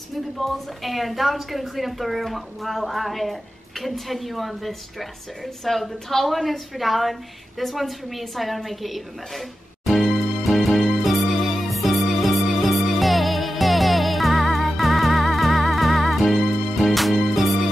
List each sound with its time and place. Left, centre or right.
0.4 s a woman's voice: centre
9.8 s music: centre